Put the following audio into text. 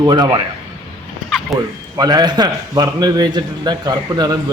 എന്നാ പറയാം. പല വർണ്ണം ഉപയോഗിച്ചിട്ടുള്ള കറുപ്പ് നിറം.